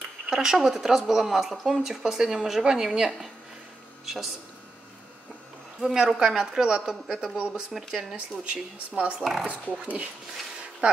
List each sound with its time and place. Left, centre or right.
0.3 s speech: centre
5.8 s speech: centre
7.3 s speech: right
9.2 s speech: centre
9.5 s speech: right